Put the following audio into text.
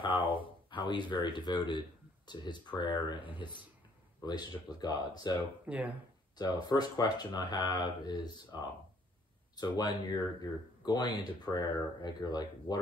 How he's very devoted to his prayer and his relationship with God. So yeah. So first question I have is, so when you're going into prayer, Edgar, like, what